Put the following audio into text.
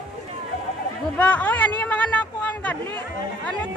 Guba, oy, ano yung mga nakuang gadli? Ano?